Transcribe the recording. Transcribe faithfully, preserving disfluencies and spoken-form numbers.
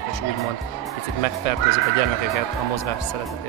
És úgymond picit megfertőzzük a gyermekeket a mozgás szeretetével.